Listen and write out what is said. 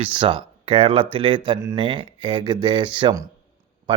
Pizza കേരളത്തിലെ തന്നെ ഏകദേശം.